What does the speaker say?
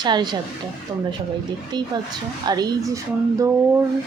7:30, তোমরা সবাই দেখতেই পাচ্ছ। আর এই যে সুন্দর।